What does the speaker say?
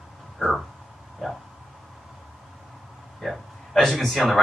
Yeah. As you can see on the right.